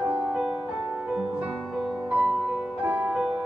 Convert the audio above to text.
(no speech)